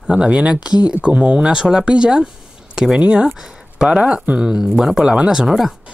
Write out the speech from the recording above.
Nada, viene aquí como una solapilla que venía para, bueno, pues la banda sonora.